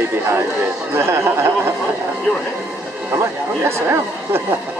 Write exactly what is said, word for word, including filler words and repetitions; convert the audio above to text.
Behind it. You're ahead. Am I? Oh, yes, I am.